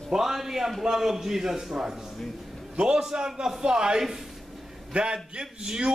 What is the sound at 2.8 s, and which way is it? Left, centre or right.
A man's voice, right.